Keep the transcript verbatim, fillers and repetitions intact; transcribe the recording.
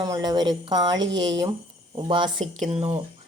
ഉള്ളവർ കാളിയെയും ഉപാസിക്കുന്നു.